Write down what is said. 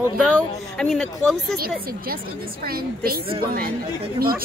Although, I mean, the closest that suggested this friend this woman. Me.